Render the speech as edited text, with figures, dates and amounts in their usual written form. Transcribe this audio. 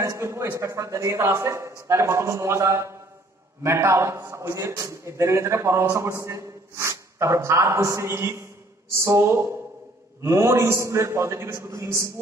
করবো, structure benign আছে, তাহলে প্রথমে no other metal, ওই যে বেনিং পর অংশ বসছে, তারপর ভার্ব বসছে if, so, more useful এর পজিটিভ শুধু ইউজফুল।